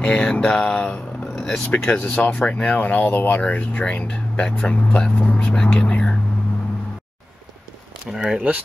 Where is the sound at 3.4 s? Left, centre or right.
Left.